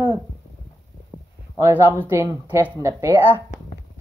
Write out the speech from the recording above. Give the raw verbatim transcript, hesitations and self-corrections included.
As I was doing testing the beta.